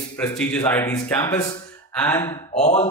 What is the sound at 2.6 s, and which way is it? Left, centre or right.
Speech, left.